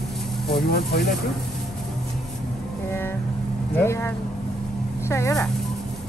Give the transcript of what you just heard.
Oh, you want toilet too? Yeah. Do you have? Sure.